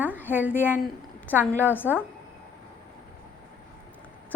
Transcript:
Healthy and चांगलं असं.